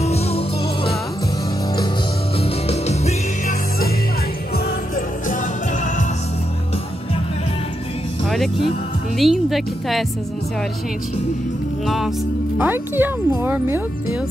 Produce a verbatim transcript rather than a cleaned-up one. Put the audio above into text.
Ó. Olha que linda que tá essas onze horas, gente. Nossa, olha que amor, meu Deus.